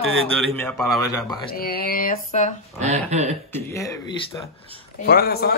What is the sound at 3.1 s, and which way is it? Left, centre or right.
Speech, centre.